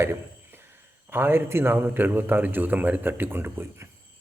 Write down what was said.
കാര്യം 1476 ജൂതന്മാരെ തട്ടിക്കൊണ്ടുപോയി.